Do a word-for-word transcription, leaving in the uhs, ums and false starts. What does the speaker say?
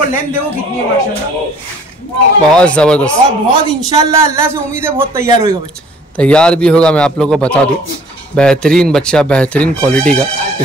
Length देखो कितनी है माशाल्लाह, बहुत ज़बरदस्त। और बहुत इंशाल्लाह अल्लाह से उम्मीद है बहुत तैयार होएगा बच्चा, तैयार भी होगा। मैं आप लोगों को बता दूं, बेहतरीन बच्चा, बेहतरीन क्वालिटी का।